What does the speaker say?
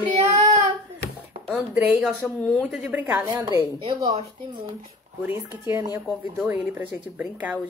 Andrei gosta muito de brincar, né, Andrei? Eu gosto e muito. Por isso que tia Aninha convidou ele pra gente brincar hoje.